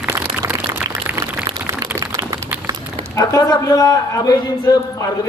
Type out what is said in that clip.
आताच आपल्याला अभयजींचं मार्गदर्शन.